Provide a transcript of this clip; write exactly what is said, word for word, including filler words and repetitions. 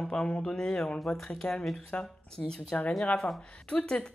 À un moment donné, on le voit très calme et tout ça, qui soutient Rhaenyra. Enfin, tout est.